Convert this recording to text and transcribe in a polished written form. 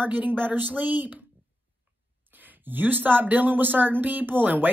Getting better sleep. You stop dealing with certain people and